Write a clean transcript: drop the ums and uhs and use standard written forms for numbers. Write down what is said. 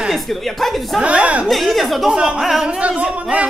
いですけど、いや、解決したのね。で、いいですよ、どうも。どうもね。